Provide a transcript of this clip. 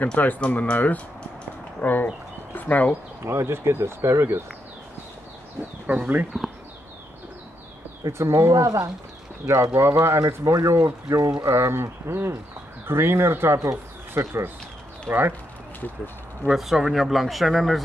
Can taste on the nose or smell. Oh, I just get asparagus. Probably. It's a more guava. Yeah, guava, and it's more your greener type of citrus, right? Citrus. With Sauvignon Blanc. Chenin is